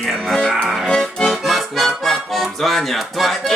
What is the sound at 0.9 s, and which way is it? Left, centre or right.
Accordion, centre.